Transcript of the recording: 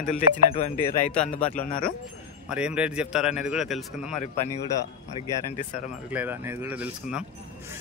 ఎద్దులు తెచ్చినటువంటి రైతు అందుబాటులో ఉన్నారు. మరి ఏం రేటు చెప్తారు అనేది కూడా తెలుసుకుందాం. మరి పని కూడా మరి గ్యారంటీ ఇస్తారా మరి లేదా అనేది కూడా తెలుసుకుందాం.